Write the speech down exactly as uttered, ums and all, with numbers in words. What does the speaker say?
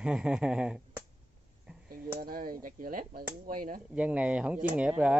Dừa nó chặt dừa lép mà cũng quay nữa. Dân này không chuyên nghiệp rồi.